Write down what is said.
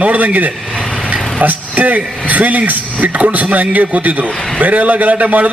ನೋಡ್ದಂಗಿದೆ. ಅಷ್ಟೇ ಫೀಲಿಂಗ್ಸ್ ಇಟ್ಕೊಂಡು ಸುಮ್ಮನೆ ಹಂಗೆ ಕೂತಿದ್ರು. ಬೇರೆ ಎಲ್ಲ ಗಲಾಟೆ ಮಾಡಿದ್ರು.